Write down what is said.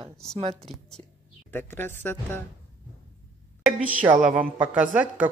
Смотрите, это красота. Обещала вам показать, как.